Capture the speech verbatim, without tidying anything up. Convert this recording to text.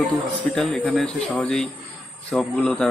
Hospital, এখানে এসে সহজেই সবগুলো তারা।